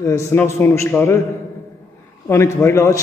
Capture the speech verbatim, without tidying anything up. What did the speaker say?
Sınav sonuçları an itibariyle.